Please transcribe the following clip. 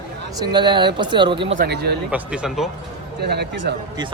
Single 35,000 रुपये किंमत सांगायची झाली. 35 आणि तो? ते सांगा 30,000. 30.